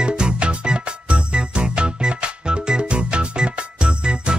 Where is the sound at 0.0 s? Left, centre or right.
Right.